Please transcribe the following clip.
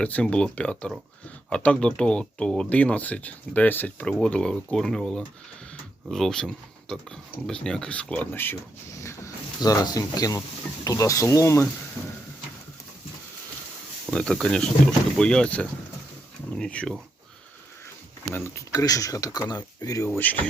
Перед цим було п'ятеро. А так до того, то 11, 10 приводила, викормлювала зовсім так без ніяких складнощів. Зараз їм кину туди соломи. Вони так, звісно, трошки бояться. Ну нічого. У мене тут кришечка така на вірьовочці.